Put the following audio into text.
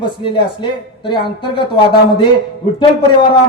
बसलेले असले तरी अंतर्गत वादामध्ये विठ्ठल परिवारावर.